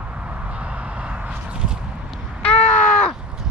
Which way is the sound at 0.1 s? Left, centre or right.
Right.